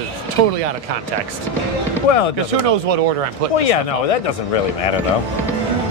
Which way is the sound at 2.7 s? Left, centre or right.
Right.